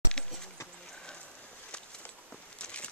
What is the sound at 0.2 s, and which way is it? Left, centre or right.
Bee, centre.